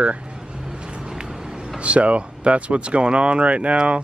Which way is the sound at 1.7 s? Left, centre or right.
Right.